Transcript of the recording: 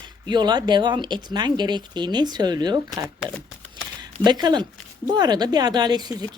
yola devam etmen gerektiğini söylüyor kartlarım. Bakalım, bu arada bir adaletsizlik.